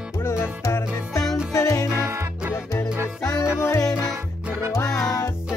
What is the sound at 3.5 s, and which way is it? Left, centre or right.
Music, left.